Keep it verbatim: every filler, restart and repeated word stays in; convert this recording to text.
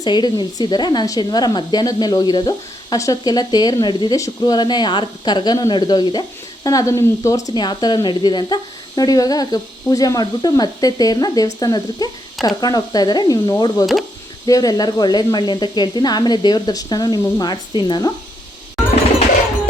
ಸೈಡಿಗೆ ನಿಲ್ಲಿಸಿದ್ದಾರೆ. ನಾನು ಶನಿವಾರ ಮಧ್ಯಾಹ್ನದ ಮೇಲೆ ಹೋಗಿರೋದು. ಅಷ್ಟೊತ್ತಿಗೆಲ್ಲ ತೇರು ನಡೆದಿದೆ. ಶುಕ್ರವಾರನೇ ಯಾರು ಕರ್ಗನೂ ನಡೆದೋಗಿದೆ. ನಾನು ಅದು ನಿಮ್ಗೆ ತೋರಿಸ್ತೀನಿ ಯಾವ ಥರ ನಡೆದಿದೆ ಅಂತ. ನೋಡಿ, ಇವಾಗ ಪೂಜೆ ಮಾಡಿಬಿಟ್ಟು ಮತ್ತೆ ತೇರನ್ನ ದೇವಸ್ಥಾನದಕ್ಕೆ ಕರ್ಕೊಂಡು ಹೋಗ್ತಾ ಇದ್ದಾರೆ. ನೀವು ನೋಡ್ಬೋದು. ದೇವ್ರೆಲ್ಲರಿಗೂ ಒಳ್ಳೇದು ಮಾಡಲಿ ಅಂತ ಕೇಳ್ತೀನಿ. ಆಮೇಲೆ ದೇವ್ರ ದರ್ಶನನೂ ನಿಮಗೆ ಮಾಡಿಸ್ತೀನಿ ನಾನು.